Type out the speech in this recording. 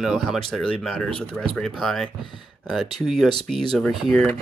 Know how much that really matters with the Raspberry Pi. Two USBs over here.